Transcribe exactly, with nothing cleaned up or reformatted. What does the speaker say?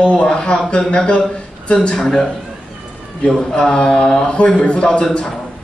后啊，它跟那个正常的有呃会恢复到正常。